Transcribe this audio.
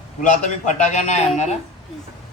तुला आता मी फटाक्या नाही आणणार हा.